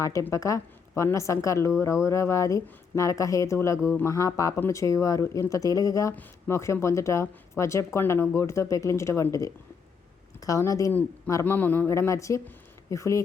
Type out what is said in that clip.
పాటింపక వర్ణసంకరులు రౌరవాది నరకహేతువులగు మహాపాపము చేయువారు ఇంత తేలికగా మోక్షం పొందుట వజ్రపు కొండను గోటితో పెకిలించుట వంటిది. కావున దీని మర్మమును విడమర్చి.